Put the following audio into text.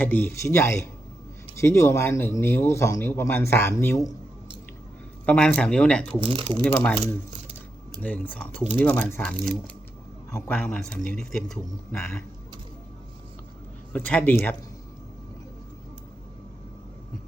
ดี ชิ้นใหญ่ ชิ้นอยู่ประมาณ1 นิ้ว2 นิ้วประมาณ3 นิ้ว ประมาณ3 นิ้วเนี่ยถุงนี่ประมาณ1 2ถุงนี่ประมาณ3 นิ้ว เอากว้างประมาณ3 นิ้วนี่เต็มถุงหนา รสชาติดีครับ